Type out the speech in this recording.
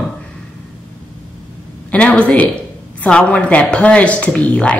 And that was it. So I wanted that pudge to be like